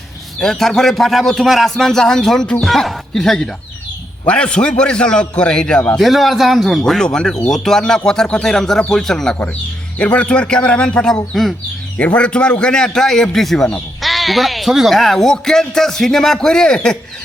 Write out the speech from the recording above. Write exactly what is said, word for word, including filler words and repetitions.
এ, তারপরে পাঠাবো তোমার আসমান জাহান ঝন্টু। কি কিটা? আরে ছবি পরিচালক করে এইটা বাস। দেলোয়ার জাহান ঝন্টু। হইলো, মানে ও তো আর না কথার কথা এরম যারা পরিচালনা করে। এরপরে তোমার ক্যামেরাম্যান পাঠাবো। হুম। এরপরে তোমার ওখানে একটা এফডিসি বানাবো। ওখানে ছবি কর। হ্যাঁ, ওকে তো সিনেমা করে।